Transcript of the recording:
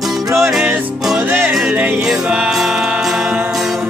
flores poderle llevar.